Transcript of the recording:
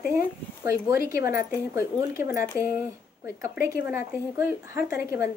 हैं, कोई बोरी के बनाते हैं, कोई ऊन के बनाते हैं, कोई कपड़े के बनाते हैं, कोई हर तरह के।